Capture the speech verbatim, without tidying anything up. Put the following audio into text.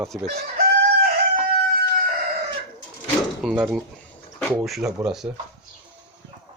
Nasip etsin. Bunların koğuşu da burası.